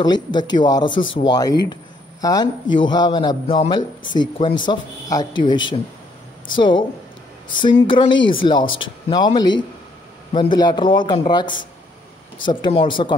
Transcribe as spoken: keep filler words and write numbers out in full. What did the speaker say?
The Q R S is wide and you have an abnormal sequence of activation. So synchrony is lost. Normally, when the lateral wall contracts, septum also contracts.